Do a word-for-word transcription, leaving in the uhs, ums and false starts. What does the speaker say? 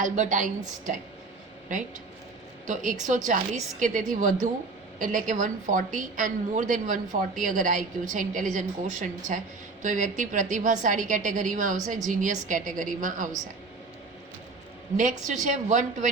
Albert Einstein, right? તો એકસો ચાલીસ કે તેથી વધુ, એટલે કે one forty and more than one forty અગર આઈક્યુ છે, ઇન્ટેલિજન્ટ કોશન્ટ છે, તો એ વ્યક્તિ પ્રતિભાશાળી કેટેગરીમાં આવશે, જીનિયસ કેટેગરીમાં આવશે. નેક્સ્ટ છે વન.